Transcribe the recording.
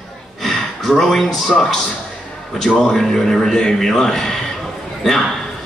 Growing sucks, but you all are going to do it every day of your life. Now,